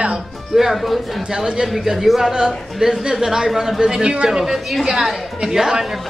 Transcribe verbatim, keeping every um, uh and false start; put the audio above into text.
We are both intelligent because you run a business and I run a business too. And you run a business, you got it. And you're Yeah. wonderful.